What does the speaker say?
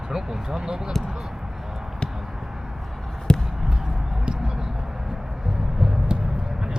저런 거 언제 한번 넣어보겠다.